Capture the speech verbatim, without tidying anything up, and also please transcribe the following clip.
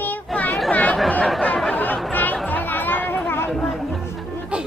Five, five, six, seven, eight, nine, ten, eleven, twelve.